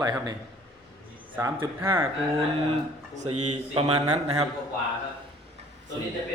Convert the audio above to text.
ไหร่ครับนี่3.5คูณ4ประมาณนั้นนะครับ กว่าๆครับ ตัวนี้จะเป็น